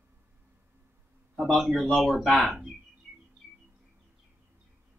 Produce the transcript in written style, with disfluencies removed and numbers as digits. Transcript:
How about your lower back?